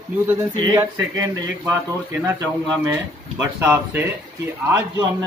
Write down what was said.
News agency. एक second, एक बात और कहना चाहूंगा मैं भट्ट साहब से कि आज जो हमने